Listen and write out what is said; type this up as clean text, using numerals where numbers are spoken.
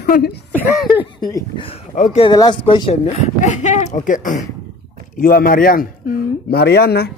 Okay, the last question. Okay. You are Mariana. Mariana.